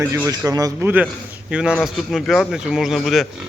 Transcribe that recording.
Понеділочка в нас буде. І на наступну п'ятницю можна буде.